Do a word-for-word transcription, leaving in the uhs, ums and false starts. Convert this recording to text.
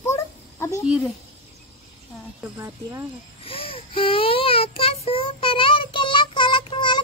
போடு அப்படியே. இரு. பாத்தியா? ஹாய் அக்கா, சூப்பரா இருக்கெல்லாம். கலக்கு.